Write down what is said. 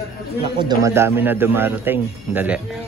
Naku, dumadami na dumarating. Dali.